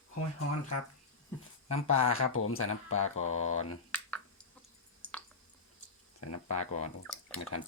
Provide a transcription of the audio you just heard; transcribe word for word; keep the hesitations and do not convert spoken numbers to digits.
ฮ้อนฮ้อนครับ น้ำปลาครับผมใส่น้ำปลาก่อน ใส่น้ำปลาก่อนโอ้ไม่ทัน